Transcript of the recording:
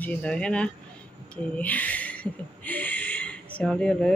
Gì ntawd thiab na. Ces xyov li lawm.